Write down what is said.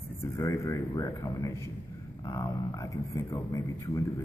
It's a very, very rare combination. I can think of maybe two individuals.